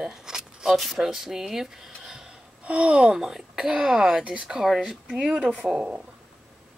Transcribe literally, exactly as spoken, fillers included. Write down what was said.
Ultra Pro sleeve. Oh my god, this card is beautiful.